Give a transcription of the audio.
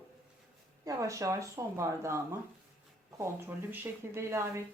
Yavaş yavaş son bardağımı kontrollü bir şekilde ilave.